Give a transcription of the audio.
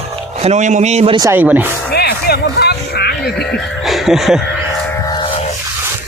ธนูยังบ่มี บ่ได้ใส่อีกบ่นี่ แม่เชือกมันพันหางอยู่